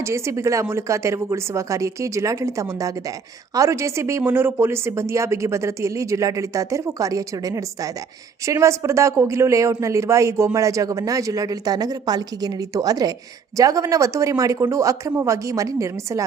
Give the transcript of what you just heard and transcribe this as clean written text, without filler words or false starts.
ಜೆಸಿಬಿಗಳ ಮೂಲಕ ತೆರವುಗೊಳಿಸುವ ಕಾರ್ಯಕ್ಕೆ ಜಿಲ್ಲಾಡಳಿತ ಮುಂದಾಗಿದೆ. 6 ಜೆಸಿಬಿ, 300 ಪೊಲೀಸ್ ಸಿಬ್ಬಂದಿಯ ಬಿಗಿ ಭದ್ರತೆಯಲ್ಲಿ ಜಿಲ್ಲಾಡಳಿತ ತೆರವು ಕಾರ್ಯಾಚರಣೆ ನಡೆಸ್ತಾ ಇದೆ. ಶ್ರೀನಿವಾಸಪುರದ ಕೋಗಿಲು ಲೇಔಟ್ನಲ್ಲಿರುವ ಈ ಗೋಮಾಳ ಜಾಗವನ್ನು ಜಿಲ್ಲಾಡಳಿತ ನಗರ ಪಾಲಿಕೆಗೆ ನೀಡಿತ್ತು. ಆದರೆ ಜಾಗವನ್ನು ಒತ್ತುವರಿ ಮಾಡಿಕೊಂಡು ಅಕ್ರಮವಾಗಿ ಮನೆ ನಿರ್ಮಿಸಲಾಗಿದೆ.